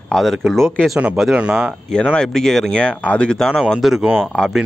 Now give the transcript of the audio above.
அதற்கு லோகேஷ் சொன்ன பதில்னா, என்னன்னா எப்படி கேட்குறீங்க, அதுக்கு தானே வந்திருக்கோம் அப்படின்னு.